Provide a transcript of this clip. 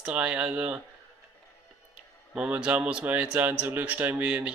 3, also momentan muss man echt sagen, zum Glück steigen wir hier nicht